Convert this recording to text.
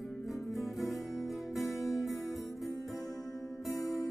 (no speech)